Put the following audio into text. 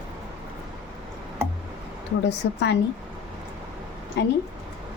थोडंसं पाणी आणि.